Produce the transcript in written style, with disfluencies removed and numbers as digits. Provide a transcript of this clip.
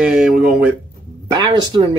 And we're going with Barrister and